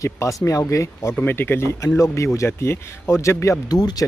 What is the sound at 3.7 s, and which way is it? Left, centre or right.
Speech, left.